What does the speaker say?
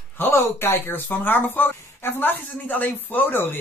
Hallo kijkers van Harme Frodo. En vandaag is het niet alleen Frodo.